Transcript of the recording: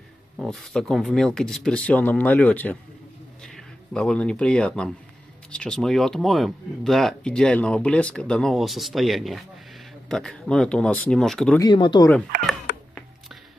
Вот в таком в мелкодисперсионном налете. Довольно неприятном. Сейчас мы ее отмоем до идеального блеска, до нового состояния. Так, ну это у нас немножко другие моторы.